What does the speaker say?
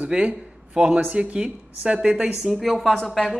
ver, forma-se aqui 75 e eu faço a pergunta.